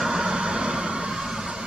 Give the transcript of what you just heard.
(no speech)